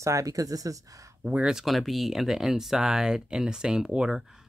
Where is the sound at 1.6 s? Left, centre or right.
Centre.